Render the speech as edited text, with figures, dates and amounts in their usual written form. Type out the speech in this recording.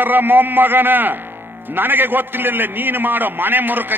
ಮೊಮ್ಮಗನ, ನನಗೆ ಗೊತ್ತಿಲ್ಲ ನೀನು ಮಾಡೋ ಮನೆ ಮುರುಕ.